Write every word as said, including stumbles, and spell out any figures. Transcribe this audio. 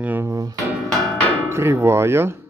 Кривая.